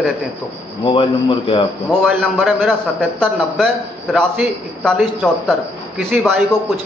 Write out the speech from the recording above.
रहते हैं। तो मोबाइल नंबर क्या है आपका? मोबाइल नंबर है मेरा 7790834174। किसी भाई को कुछ।